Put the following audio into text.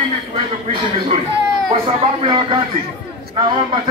Ili tuweze kuishi vizuri. Kwa sababu ya wakati, naomba.